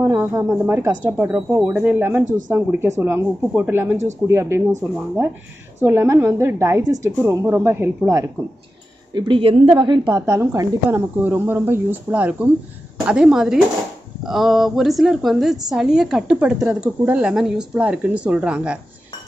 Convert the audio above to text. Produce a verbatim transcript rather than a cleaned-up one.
ஆகாமல் அந்த மாதிரி கஷ்டப்படுறப்போ உடனே லெமன் ஜூஸ் தான் குடிக்க சொல்லுவாங்க. உப்பு போட்டு லெமன் ஜூஸ் குடி அப்படின்னு தான் சொல்லுவாங்க. ஸோ லெமன் வந்து டைஜஸ்ட்டுக்கு ரொம்ப ரொம்ப ஹெல்ப்ஃபுல்லாக இருக்கும். இப்படி எந்த வகையில் பார்த்தாலும் கண்டிப்பாக நமக்கு ரொம்ப ரொம்ப யூஸ்ஃபுல்லாக இருக்கும். அதே மாதிரி ஒரு சிலருக்கு வந்து சளியை கட்டுப்படுத்துறதுக்கு கூட லெமன் யூஸ்ஃபுல்லாக இருக்குதுன்னு சொல்கிறாங்க.